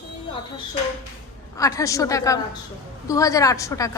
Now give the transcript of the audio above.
2800। 2800 টাকা, 2800 টাকা।